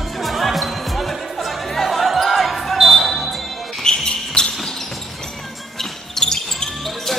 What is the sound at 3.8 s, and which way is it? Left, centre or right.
Basketball bounce, centre.